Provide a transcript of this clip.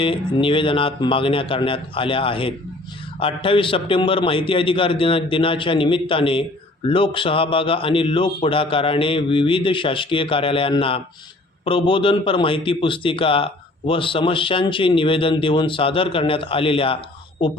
निवेदनात मागण्या करण्यात आल्या आहेत. 28 सप्टेंबर माहिती अधिकार दिनाच्या निमित्ताने लोकसहभाग आणि लोकपुढाकाराने विविध शासकीय कार्यालयांना प्रबोधनपर माहिती पुस्तिका व समस्यांचे निवेदन देऊन सादर करण्यात आलेल्या.